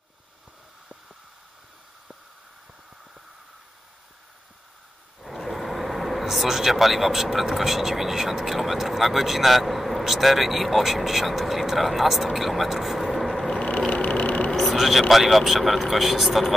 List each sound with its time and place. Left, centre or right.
5.2 s speech: centre
12.6 s vehicle: centre
13.6 s vehicle: left
14.5 s vehicle: centre
14.8 s speech: centre